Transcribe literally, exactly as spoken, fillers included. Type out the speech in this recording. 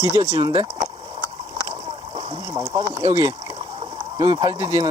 디뎌지는데? 물이 좀 많이 빠졌어. 여기 여기 발 디디는.